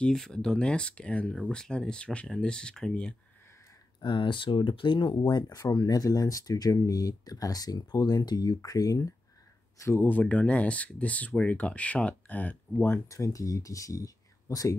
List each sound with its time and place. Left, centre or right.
0.0 s speech: centre
4.5 s speech: left
5.7 s speech: left
8.5 s speech: left
9.9 s speech: left
13.1 s speech: left